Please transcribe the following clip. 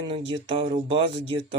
Гитару, бас-гитару.